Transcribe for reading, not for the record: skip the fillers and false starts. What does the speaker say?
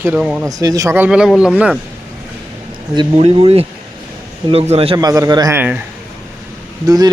কীরকম আছে। এই যে সকালবেলা বললাম না যে বুড়ি বুড়ি লোকজন এসে বাজার করে, হ্যাঁ দুধের।